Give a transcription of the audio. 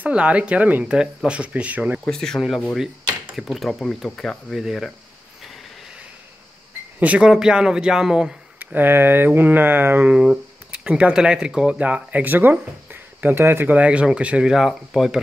Installare chiaramente la sospensione. Questi sono i lavori che purtroppo mi tocca vedere. In secondo piano vediamo un impianto elettrico da Hexagon, impianto elettrico da Hexagon che servirà poi per